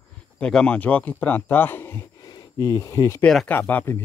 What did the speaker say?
Pegar mandioca e plantar e esperar acabar primeiro.